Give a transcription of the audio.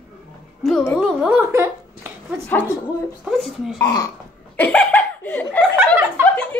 Hast du gerülpst? Was ist mir?